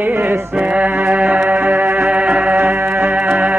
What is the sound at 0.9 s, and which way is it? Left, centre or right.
Music, right.